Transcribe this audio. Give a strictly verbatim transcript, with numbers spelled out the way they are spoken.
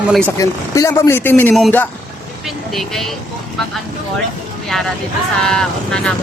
Mo nang sakyan. Pilang pamliting minimum da? Depende kay kung back and forth, mayara dito sa una.